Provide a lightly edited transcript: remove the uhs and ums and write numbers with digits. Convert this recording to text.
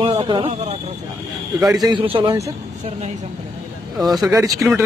2011 ना? गाडीचा इन्शुरन्स चालू आहे सर? सर, नाही संपलं. सर, गाडीची किलोमीटर?